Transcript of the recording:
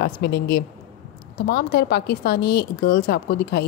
मिलेंगे। तमाम तर पाकिस्तानी गर्ल्स आपको दिखाई।